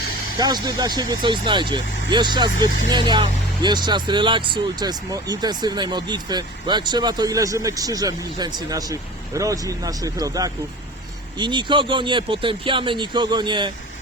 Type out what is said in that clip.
Każdy dla siebie coś znajdzie. Jest czas wytchnienia, jest czas relaksu i czas intensywnej modlitwy, bo jak trzeba, to i leżymy krzyżem w intencji naszych rodzin, naszych rodaków. I nikogo nie potępiamy, nikogo nie.